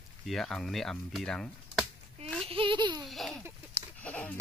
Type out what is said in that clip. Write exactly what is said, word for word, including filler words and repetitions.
Ia angni ambirang.